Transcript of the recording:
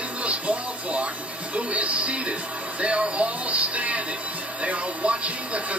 In this ballpark who is seated. They are all standing. They are watching the